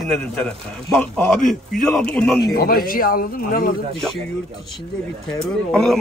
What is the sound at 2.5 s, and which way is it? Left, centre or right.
Speech, left.